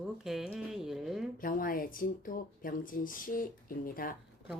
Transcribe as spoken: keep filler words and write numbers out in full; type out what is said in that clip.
계해일 병화의 진토 병진시입니다.